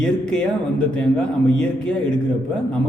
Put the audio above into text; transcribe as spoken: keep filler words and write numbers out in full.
இயற்கையாக வந்த தேங்காய் நம்ம இயற்கையாக எடுக்கிறப்ப நமக்கு.